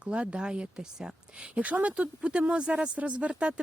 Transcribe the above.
Вкладаєтеся. Якщо ми тут будемо зараз розвертати